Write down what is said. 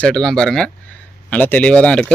சைட்டெல்லாம் பாருங்கள், நல்லா தெளிவாக தான் இருக்குது.